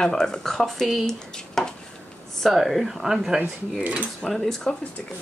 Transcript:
Have over coffee. So I'm going to use one of these coffee stickers.